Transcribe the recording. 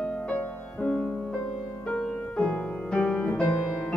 (no speech)